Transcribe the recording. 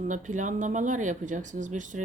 Planlamalar yapacaksınız. Bir süre.